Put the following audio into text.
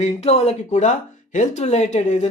మీ ఇంట్లో వాళ్ళకి కూడా హెల్త్ రిలేటెడ్ ఏదైనా.